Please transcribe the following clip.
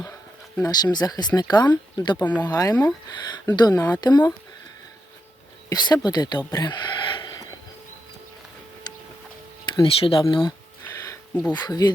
Нашим захисникам, допомагаємо, донатимо, і все буде добре. Нещодавно був.